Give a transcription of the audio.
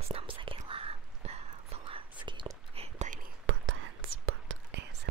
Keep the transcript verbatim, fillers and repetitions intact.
Se não me seguem lá, uh, vão lá seguir. É tiny ponto hands ponto A S M R.